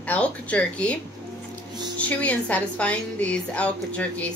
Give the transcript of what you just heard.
Elk jerky. Chewy and satisfying, these elk jerky